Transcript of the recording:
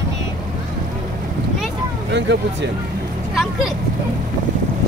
Încă puțin. Cam cât?